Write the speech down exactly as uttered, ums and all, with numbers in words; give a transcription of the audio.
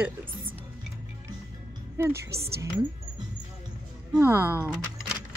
Interesting. Oh.